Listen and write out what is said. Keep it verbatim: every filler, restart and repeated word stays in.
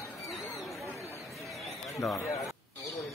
Да.